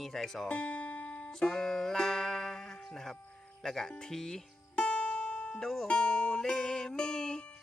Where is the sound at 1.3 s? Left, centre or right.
Centre.